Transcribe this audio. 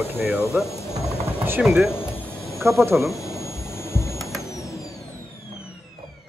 Makine yağı da. Şimdi kapatalım.